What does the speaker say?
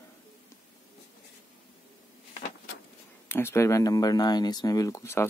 Experiment number 9, इसमें बिल्कुल साफ।